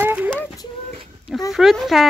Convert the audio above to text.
Fruit.